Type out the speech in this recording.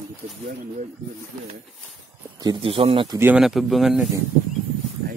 Jadi tuson na tu dia ma na pembuanganna te.